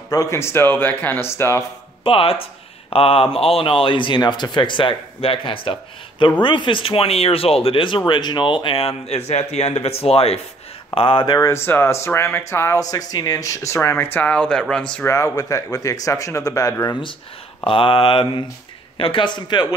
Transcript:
Broken stove, that kind of stuff. But all in all, easy enough to fix that kind of stuff. The roof is 20 years old. It is original and is at the end of its life. There is ceramic tile, 16-inch ceramic tile that runs throughout, with the exception of the bedrooms. Custom fit.